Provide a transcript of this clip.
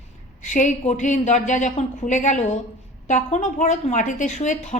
সেই কঠিন দরজা যখন খুলে গেল, তখনও ভরত মাটিতে শুয়ে।